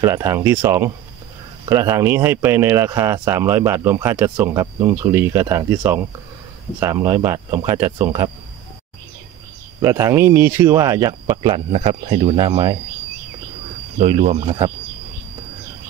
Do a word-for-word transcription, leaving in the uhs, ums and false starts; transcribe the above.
กระถางที่สอง กระถางนี้ให้ไปในราคาสามร้อยบาทรวมค่าจัดส่งครับนุ่งสุรีกระถางที่สอง สามร้อยบาทรวมค่าจัดส่งครับ กระถางนี้มีชื่อว่ายักษ์ปักหลั่นนะครับให้ดูหน้าไม้ โดยรวมนะครับ